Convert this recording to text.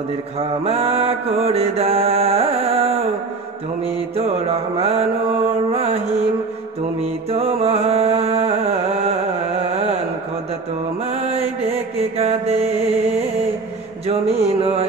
ক্ষমা করে দাও। তুমি তো রহমানুর রহিম, তুমি তো মহান, খোদা তোমায় ডেকে কাঁদে জমিন।